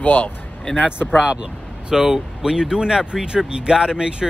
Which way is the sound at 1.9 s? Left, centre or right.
Centre.